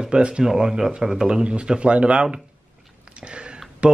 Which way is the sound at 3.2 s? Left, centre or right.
Right.